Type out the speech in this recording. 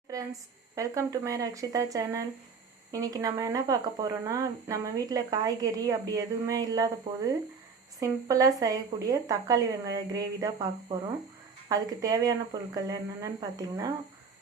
Friends, welcome to my Rakshitha channel. இன்றைக்கி நம்ம என்ன பார்க்க போகிறோன்னா, நம்ம வீட்டில் காய்கறி அப்படி எதுவுமே இல்லாத போது சிம்பிளாக செய்யக்கூடிய தக்காளி வெங்காய கிரேவி தான் பார்க்க போகிறோம். அதுக்கு தேவையான பொருட்கள் என்னென்னு பார்த்தீங்கன்னா,